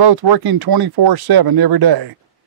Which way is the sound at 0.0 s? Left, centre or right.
Right.